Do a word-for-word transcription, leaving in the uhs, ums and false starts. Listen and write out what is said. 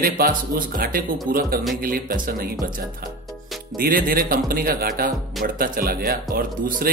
पास उस घाटे को पूरा करने के लिए पैसा नहीं बचा था। धीरे धीरे कंपनी का घाटा बढ़ता चला गया और दूसरे।